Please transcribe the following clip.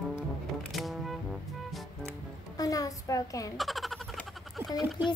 Oh no, it's broken. Can I please?